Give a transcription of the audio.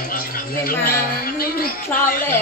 Nej mas lug dlhau le.